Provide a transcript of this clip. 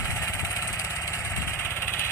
(no speech)